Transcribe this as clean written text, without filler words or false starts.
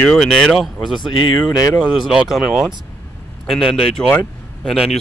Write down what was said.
EU and NATO? Was this the EU, NATO? Does it all come at once? And then they join, and then you